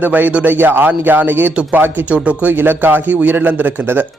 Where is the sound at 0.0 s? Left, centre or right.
Right.